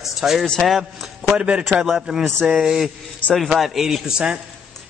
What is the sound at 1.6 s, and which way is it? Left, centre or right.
A man's voice, centre.